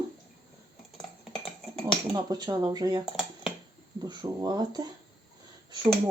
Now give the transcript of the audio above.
От вона почала вже як бушувати. Шуму.